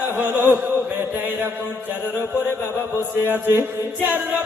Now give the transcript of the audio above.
হলো, বেটা এরকম চেয়ারের উপরে বাবা বসে আছে, চেয়ারের।